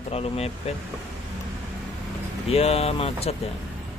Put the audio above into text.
Terlalu mepet, dia macet ya.